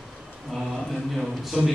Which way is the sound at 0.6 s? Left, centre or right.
Centre.